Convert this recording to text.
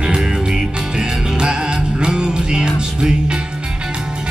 Weep and life's rosy and sweet.